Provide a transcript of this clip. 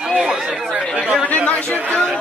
You ever did night shift, dude?